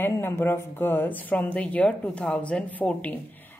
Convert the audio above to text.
Number of girls from the year 2014.